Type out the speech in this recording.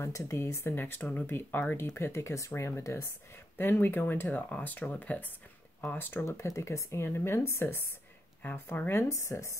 To these, the next one would be Ardipithecus ramidus. Then we go into the Australopiths. Australopithecus anamensis, afarensis.